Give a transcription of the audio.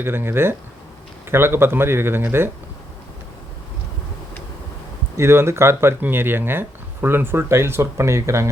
இருக்குதுங்க. இது கிழக்கு பார்த்த மாதிரி இருக்குதுங்க. இது வந்து car parking ஏரியாங்க. Full and full tiles work பண்ணியிருக்கிறாங்க.